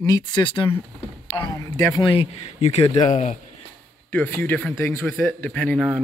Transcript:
Neat system. Definitely you could do a few different things with it depending on